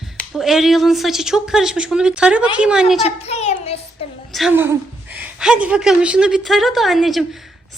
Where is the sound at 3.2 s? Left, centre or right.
Left.